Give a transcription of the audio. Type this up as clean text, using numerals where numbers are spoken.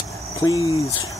Please.